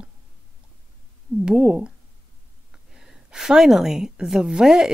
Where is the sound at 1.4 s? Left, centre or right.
Right.